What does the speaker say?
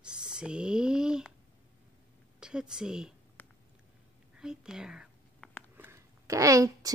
See? Tootsie. Right there. Okay,